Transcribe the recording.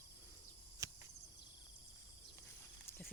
Kasi